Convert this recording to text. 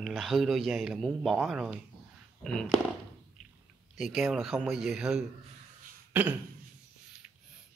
Là hư đôi giày là muốn bỏ rồi. Thì keo là không bao giờ hư.